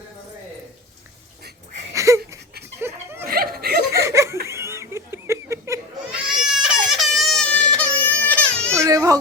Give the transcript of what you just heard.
ওরে।